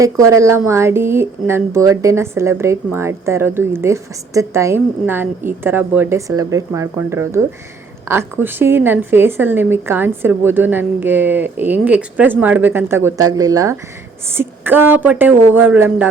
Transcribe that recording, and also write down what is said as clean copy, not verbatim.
ಡೆಕೋರೆಲ್ಲ ಮಾಡಿ ನನ್ನ ಬರ್ಡೇನ ಸೆಲೆಬ್ರೇಟ್ ಮಾಡ್ತಾ ಇರೋದು ಇದೇ ಫಸ್ಟ್ ಟೈಮ್ ನಾನು ಈ ಥರ ಬರ್ಡೇ ಸೆಲೆಬ್ರೇಟ್ ಮಾಡ್ಕೊಂಡಿರೋದು. ಆ ಖುಷಿ ನನ್ನ ಫೇಸಲ್ಲಿ ನಿಮಗೆ ಕಾಣಿಸಿರ್ಬೋದು. ನನಗೆ ಹೆಂಗೆ ಎಕ್ಸ್ಪ್ರೆಸ್ ಮಾಡಬೇಕಂತ ಗೊತ್ತಾಗಲಿಲ್ಲ. ಸಿಕ್ಕಾಪಟ್ಟೆ ಓವರ್ವೆಲ್ಮ್ಡ್.